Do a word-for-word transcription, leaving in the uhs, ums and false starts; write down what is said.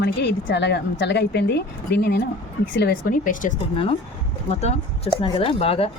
మనకి ఇది చల్లగా చల్లగా అయిపోయింది. దీన్ని నేను మిక్సీలో వేసుకొని పేస్ట్ చేసుకుంటున్నాను. మొత్తం చూస్తున్నారు కదా, బాగా.